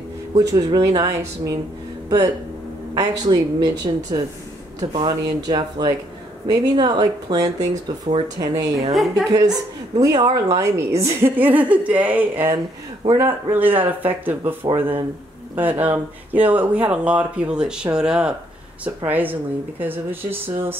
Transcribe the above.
Which was really nice. I mean, but I actually mentioned to Bonnie and Jeff, like, maybe not like plan things before 10 a.m. because we are limeys at the end of the day, and we're not really that effective before then. But you know what, we had a lot of people that showed up, surprisingly, because it was just a little